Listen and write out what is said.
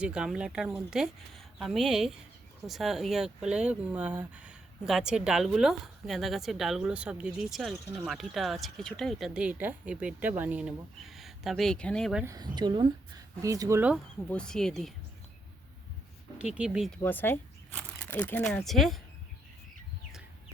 যে গামলাটার মধ্যে আমি এই খোসা ইয়া বলে গাছের ডালগুলো, গাঁদা গাছের ডালগুলো সব দিয়ে দিয়েছি। আর এখানে মাটিটা আছে কিছুটা, এটা দিয়ে এই বেডটা বানিয়ে নেব। তবে এখানে এবার চলুন বীজগুলো বসিয়ে দিই। কী কী বীজ বসাই, এখানে আছে।